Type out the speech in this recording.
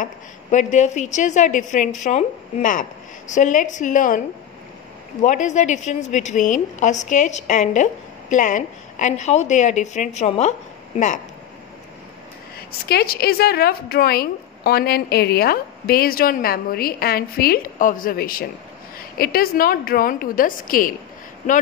But their features are different from map. So let's learn what is the difference between a sketch and a plan and how they are different from a map. Sketch is a rough drawing on an area based on memory and field observation. It is not drawn to the scale. Now